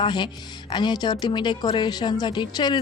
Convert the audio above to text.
आहे. आणि ह्याच्यावरती मी डेकोरेशनसाठी चेरी.